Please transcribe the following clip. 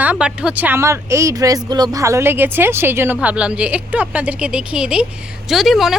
But হচ্ছে আমার এই ড্রেসগুলো ভালো লেগেছে, সেই জন্য ভাবলাম যে একটু আপনাদেরকে দেখিয়ে দিই। যদি মনে